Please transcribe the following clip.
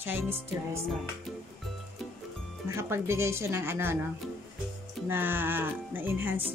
Chinese tourism. Nakapagbigay siya ng ano, no, na enhance.